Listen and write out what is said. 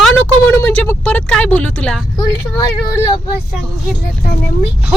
नको म्हणू म्हणजे मग परत काय बोलू तुला? सांगितलं ना मी.